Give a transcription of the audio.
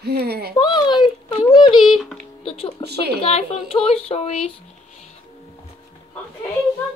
Bye, I'm Woody, the guy from Toy Stories. Okay.